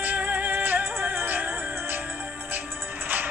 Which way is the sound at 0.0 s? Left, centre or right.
Right.